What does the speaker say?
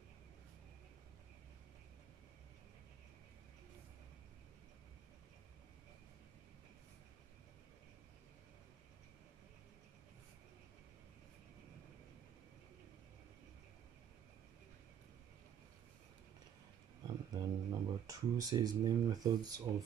And then number 2 says name methods of